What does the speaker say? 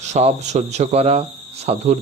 সব সহ্য করা সাধুর।